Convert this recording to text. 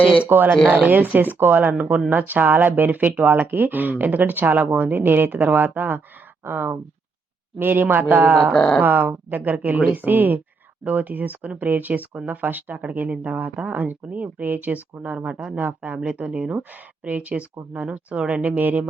చేసుకోవాలన్నా, రీల్స్ చేసుకోవాలనుకున్నా చాలా బెనిఫిట్ వాళ్ళకి. ఎందుకంటే చాలా బాగుంది. నేనైతే తర్వాత మేరీమాత దగ్గరికి వెళ్ళేసి డోర్ తీసేసుకుని ప్రేయర్ చేసుకుందాం ఫస్ట్ అక్కడికి వెళ్ళిన తర్వాత అనుకుని ప్రేయర్ చేసుకున్నాను అనమాట. నా ఫ్యామిలీతో నేను ప్రేయర్ చేసుకుంటున్నాను. చూడండి మేరీ.